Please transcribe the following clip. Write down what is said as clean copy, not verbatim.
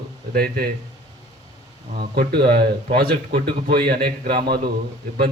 ఏదైతే ప్రాజెక్ట్ కొట్టుకుపోయి అనేక గ్రామాలు ఇబ్బంది.